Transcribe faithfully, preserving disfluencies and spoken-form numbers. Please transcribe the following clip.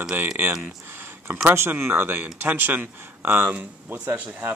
Are they in compression? Are they in tension? Um, what's actually happening?